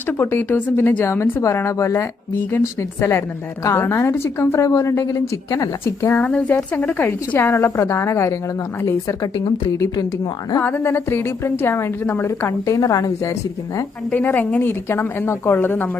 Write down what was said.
പൊട്ടേറ്റോസും പിന്നെ ജർമ്മൻസ് പറയണ പോലെ വീഗൻ ഷ്നിറ്റ്സലായിരുന്നു ഉണ്ടായിരുന്നത്. കാണാനൊരു ചിക്കൻ ഫ്രൈ പോലെ ഉണ്ടെങ്കിലും ചിക്കൻ അല്ല, ചിക്കൻ ആണെന്ന് വിചാരിച്ച് അങ്ങോട്ട് കഴിച്ചു. ചെയ്യാനുള്ള പ്രധാന കാര്യങ്ങൾ എന്ന് പറഞ്ഞാൽ ലേസർ കട്ടിങ്ങും 3D പ്രിന്റിങ്ങും ആണ്. ആദ്യം തന്നെ 3D print ചെയ്യാൻ വേണ്ടിയിട്ട് നമ്മളൊരു കണ്ടെയ്നർ ആണ് വിചാരിച്ചിരിക്കുന്നത്. കണ്ടെയ്നർ എങ്ങനെ ഇരിക്കണം എന്നൊക്കെ ഉള്ളത് നമ്മൾ